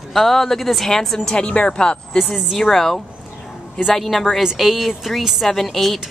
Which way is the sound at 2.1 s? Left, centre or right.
Centre.